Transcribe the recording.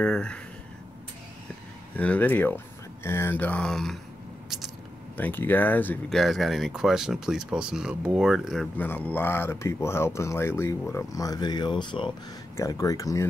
In the video. And thank you guys. If you guys got any questions, please post them to the board. There have been a lot of people helping lately with my videos, so got a great community.